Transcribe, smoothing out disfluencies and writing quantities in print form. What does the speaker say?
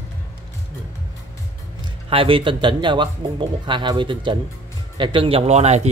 Hai vi tinh chỉnh nha các bác, 4412 hai vi tinh chỉnh. Đặc trưng dòng loa này thì.